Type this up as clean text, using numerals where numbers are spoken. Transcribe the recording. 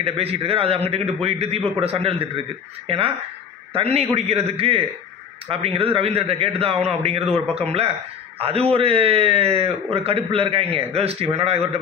கிட்ட பேசிகிட்டு இருக்காரு. அது அங்கிட்டு இங்கிட்டு போயிட்டு தீபக் கூட சண்டை எழுந்துட்டு இருக்கு. ஏன்னா தண்ணி குடிக்கிறதுக்கு அப்படிங்கிறது ரவீந்திரட்ட கேட்டு தான் ஆகணும் அப்படிங்கிறது ஒரு பக்கம்ல, அது ஒரு கடுப்பில் இருக்காங்க கேர்ள்ஸ் டீம். என்னடா இவர்கிட்ட.